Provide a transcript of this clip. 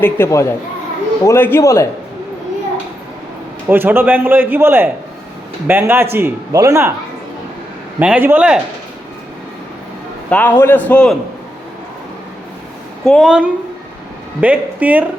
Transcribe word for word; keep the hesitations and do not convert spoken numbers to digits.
দেখতে পাওয়া যায়। ওগুলোকে কী বলে? ওই ছোটো ব্যাঙগুলোকে কী বলে? ব্যাঙ্গাচি বলে না? ব্যাঙ্গাচি বলে। তাহলে শোন, কোন ব্যক্তির।